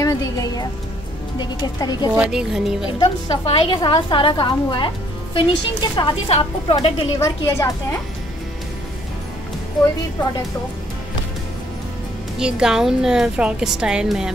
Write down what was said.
में दी गई है। देखिए किस तरीके से बहुत ही घनी वर्क, एकदम सफाई के साथ सारा काम हुआ है। फिनिशिंग के साथ ही आपको प्रोडक्ट डिलीवर किए जाते हैं, कोई भी प्रोडक्ट हो। ये gown frock style में है।